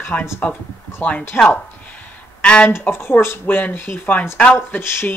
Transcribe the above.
kinds of clientele. And, of course, when he finds out that she